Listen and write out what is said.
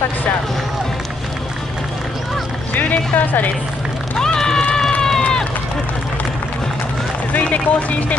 作車、重レッカー車です。続いて行進して。